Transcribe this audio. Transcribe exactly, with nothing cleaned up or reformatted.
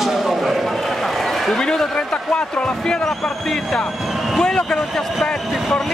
Un minuto e trentaquattro alla fine della partita, quello che non ti aspetti, Forlì.